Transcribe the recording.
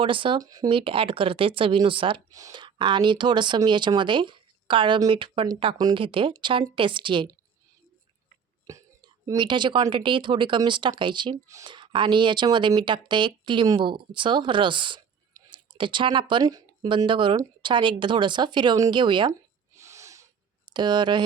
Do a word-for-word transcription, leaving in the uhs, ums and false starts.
थोडंसं मीठ ॲड करते चवीनुसार आणि थोडंसं मी याच्यामध्ये काळं मीठ पण टाकून घेते, छान टेस्ट येईल. मिठाची क्वांटिटी थोडी कमीच टाकायची. आणि याच्यामध्ये मी टाकते एक लिंबूचं रस. तर छान आपण बंद करून छान एकदा थोडंसं फिरवून घेऊया. तर.